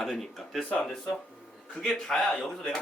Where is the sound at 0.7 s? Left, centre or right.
Centre.